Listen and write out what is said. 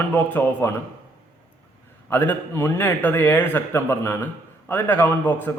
Box ഓഫാണ്. അതിന് മുന്നേ ഇട്ടത് 7 സെപ്റ്റംബറിനാണ്. അതിൻ്റെ കമൻറ്റ് ബോക്സ്.